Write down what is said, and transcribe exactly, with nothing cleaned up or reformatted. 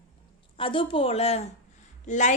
அதுபோல. லைக்.